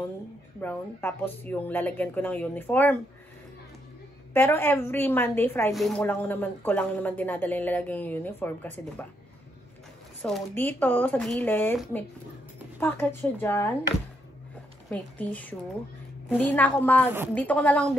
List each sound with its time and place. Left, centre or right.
0.6 s a woman's voice: centre
4.3 s a woman's voice: centre
10.2 s a woman's voice: centre
14.9 s a woman's voice: centre